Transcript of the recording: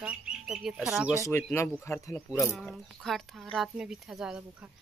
तबीयत खराब है। सुबह सुबह इतना बुखार था ना, पूरा बुखार था। बुखार था, रात में भी था ज़्यादा बुखार।